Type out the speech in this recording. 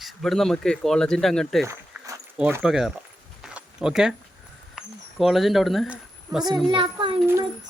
ഇവിടെ നമുക്ക് കോളേജിന്റെ അങ്ങോട്ട് ഓട്ടോ കയറാം. ഓക്കെ, കോളേജിന്റെ അവിടുന്ന് ബസ്സിന് പോകാം.